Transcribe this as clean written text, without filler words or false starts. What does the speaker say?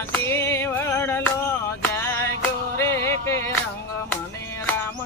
દીવડલો જાગ્યો રે કે રંગ મને રામ.